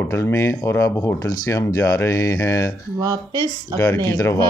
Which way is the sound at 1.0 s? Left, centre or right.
Left.